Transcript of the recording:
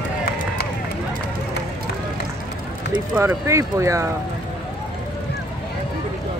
Be for the people, y'all.